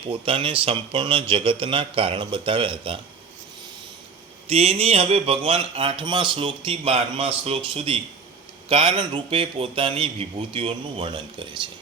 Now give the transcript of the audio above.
પોતાને સંપૂર્ણ જગતના કારણ બતાવ્યા હતા, તેની હવે ભગવાન 8મા શ્લોકથી 12મા શ્લોક સુધી કારણ રૂપે પોતાની વિભૂતિઓનું વર્ણન કરે છે.